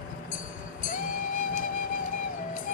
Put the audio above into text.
(no speech)